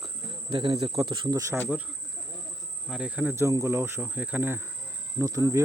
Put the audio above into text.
দেখেন এই যে কত সুন্দর সাগর, আর এখানে জঙ্গল অবশ্য। এখানে নতুন বিয়ে।